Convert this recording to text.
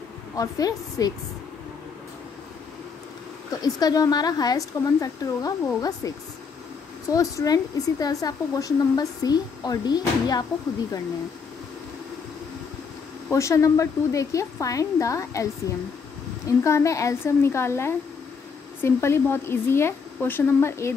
और फिर 6। तो इसका जो हमारा highest common factor होगा वो होगा 6। सो स्टूडेंट, इसी तरह से आपको question number C और डी ये आपको खुद ही करने हैं। क्वेश्चन नंबर 2 देखिए, find the LCM. इनका हमें एलसीएम निकालना है, सिंपली बहुत इजी है। Question number A.